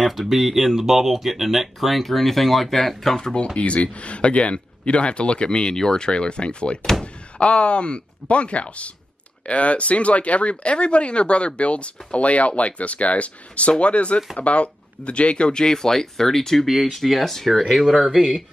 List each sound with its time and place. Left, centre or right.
0.0 s speech: centre
3.5 s speech: left
6.8 s door: centre
7.3 s speech: left; by 16.6 s centre
16.6 s speech: centre